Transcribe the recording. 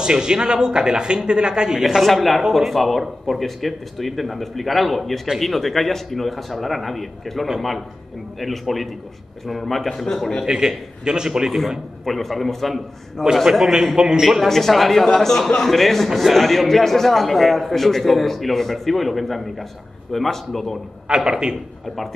Se os llena la boca de la gente de la calle. ¿Me dejas hablar, por favor? Porque es que te estoy intentando explicar algo. Y es que aquí no te callas y no dejas hablar a nadie, que es lo normal en los políticos. Es lo normal que hacen los políticos. ¿El qué? Yo no soy político, ¿eh? Pues lo estás demostrando. No, pues ponme un sueldo. Mi salario son 3 salarios mínimos, es lo que cobro y lo que percibo y lo que entra en mi casa. Lo demás lo dono. Al partido. Al partido.